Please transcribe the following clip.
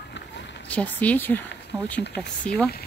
Сейчас вечер, очень красиво.